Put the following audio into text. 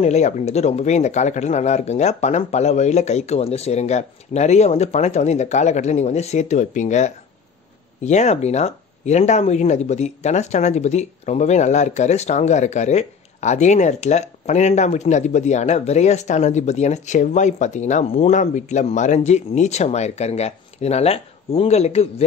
நிலை அப்படின்றது ரொம்பவே இந்த காலகட்டத்தில் நல்லா இருக்குங்க. பணம் பல வழியில் கைக்கு வந்து சேருங்க. நிறைய வந்து பணத்தை வந்து இந்த காலகட்டத்தில் நீங்கள் வந்து சேர்த்து வைப்பீங்க. ஏன் அப்படின்னா இரண்டாம் வீட்டின் அதிபதி தனஸ்தானாதிபதி ரொம்பவே நல்லா இருக்காரு, ஸ்ட்ராங்காக இருக்காரு. அதே நேரத்தில் 12ஆம் வீட்டின் அதிபதியான விரயஸ்தானாதிபதியான செவ்வாய் பார்த்தீங்கன்னா 3ஆம் வீட்டில் மறைஞ்சு நீச்சமாயிருக்காருங்க. இதனால உங்களுக்கு